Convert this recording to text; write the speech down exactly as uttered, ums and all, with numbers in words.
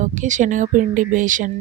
శనగపిండి బేసన్.